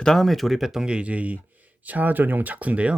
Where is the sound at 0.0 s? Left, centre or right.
Centre.